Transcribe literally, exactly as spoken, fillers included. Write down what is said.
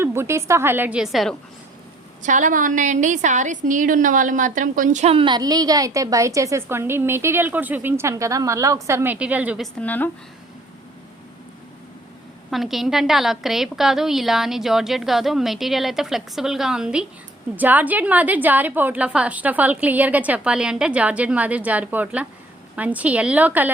బుటీస్తో highlight చేశారు. చాలా బాగున్నాయండి సారీస్. నీడ్ ఉన్న వాళ్ళు మాత్రం కొంచెం ఎర్లీగా అయితే బై చేసేసుకోండి. మెటీరియల్ కూడా చూపించాను కదా, మళ్ళీ ఒకసారి మెటీరియల్ చూపిస్తున్నాను. మనకి ఏంటంటే అలా క్రేప్ కాదు, ఇలా అని జార్జెట్ కాదు, మెటీరియల్ అయితే ఫ్లెక్సిబుల్గా ఉంది. జార్జెట్ మాదిరి జారిపోవట్ల. First of all క్లియర్గా చెప్పాలి అంటే జార్జెట్ మాదిరి జారిపోవట్ల. మంచి ఎల్లో కలర్.